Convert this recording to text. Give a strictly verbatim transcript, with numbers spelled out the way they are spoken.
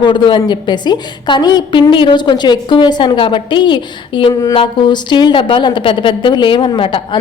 కూడదు అని చెప్పేసి. కానీ పిండి ఈరోజు కొంచెం ఎక్కువ వేసాను కాబట్టి నాకు స్టీల్ డబ్బాలు అంత పెద్ద పెద్దవి లేవన్నమాట.